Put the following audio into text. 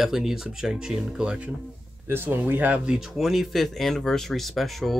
Definitely need some Shang-Chi in the collection. This one, we have the 25th anniversary special.